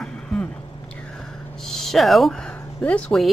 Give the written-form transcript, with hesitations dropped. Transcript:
So, this week.